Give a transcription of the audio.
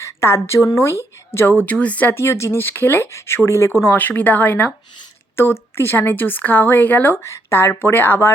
তার জন্যই জুস জাতীয় জিনিস খেলে শরীরে কোনো অসুবিধা হয় না। তো তিশানের জুস খাওয়া হয়ে গেল, তারপরে আবার।